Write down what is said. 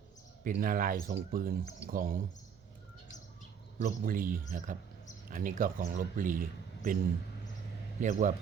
เป็นนารายณ์ทรงปืนของ ลพบุรีนะครับ อันนี้ก็ของลพบุรีเป็น เรียกว่า